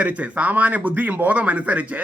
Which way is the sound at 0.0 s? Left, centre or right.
Right.